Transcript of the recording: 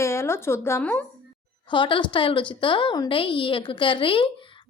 చేయాలో చూద్దాము. Hotel style రుచితో ఉండే ఈ ఎగ్ కర్రీ.